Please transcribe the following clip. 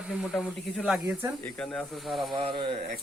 আপনি মোটামুটি কিছু লাগিয়েছেন। এখানে আছে স্যার আমার 1